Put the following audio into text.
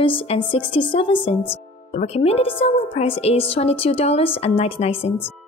$67. The recommended selling price is $22.99.